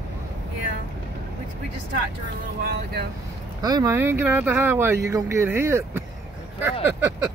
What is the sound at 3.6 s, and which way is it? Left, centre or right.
Speech, centre.